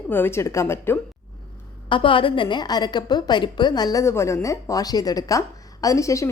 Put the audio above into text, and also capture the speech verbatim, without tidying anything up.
വേവിച്ചെടുക്കാൻ പറ്റും. അപ്പോൾ ആദ്യം തന്നെ അരക്കപ്പ് പരിപ്പ് നല്ലതുപോലെ ഒന്ന് വാഷ് ചെയ്തെടുക്കാം. അതിനുശേഷം.